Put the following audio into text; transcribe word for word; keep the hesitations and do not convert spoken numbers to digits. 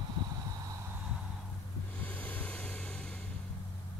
(no speech)